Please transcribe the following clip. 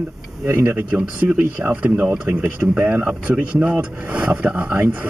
In der Region Zürich auf dem Nordring Richtung Bern ab Zürich Nord, auf der A1.